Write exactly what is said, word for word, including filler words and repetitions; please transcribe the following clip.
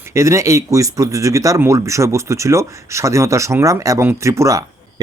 এদিনে এই কুইজ প্রতিযোগিতার মূল বিষয়বস্তু ছিল স্বাধীনতা সংগ্রাম এবং ত্রিপুরা।